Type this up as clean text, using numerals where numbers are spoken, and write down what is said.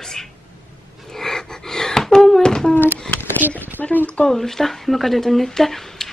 Oh my god. Siis mä tulin koulusta ja mä katsoin ton nyt.